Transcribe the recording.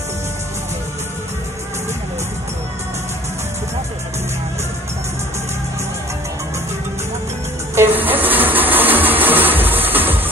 MS.